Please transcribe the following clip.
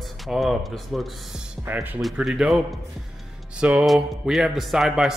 Up? This looks actually pretty dope. So we have the side-by-side.